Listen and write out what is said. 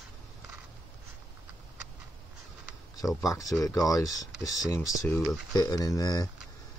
So back to it, guys. This seems to have bitten in there.